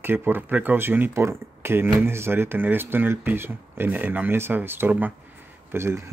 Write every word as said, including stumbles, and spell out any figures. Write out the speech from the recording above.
Que por precaución y porque no es necesario tener esto en el piso, en, en la mesa, estorba, pues.